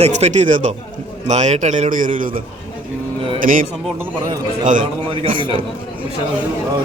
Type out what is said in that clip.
Expect ചെയ്തോ നായായിട്ട് ഇടയിലോട്ട് കയറി വരുമെന്ന്? I mean, സംഭവം ഉണ്ടെന്ന് പറഞ്ഞായിരുന്നു, പക്ഷേ എന്താണെന്നുള്ളത് എനിക്കറിയില്ലായിരുന്നു. പക്ഷേ ഒരു